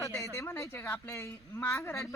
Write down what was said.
होते, ते म्हणायचे का आपले माघरात.